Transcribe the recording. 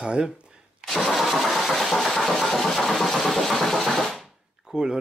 Teil. Cool, oder?